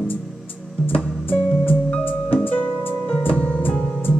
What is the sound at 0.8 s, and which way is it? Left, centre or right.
Music, left.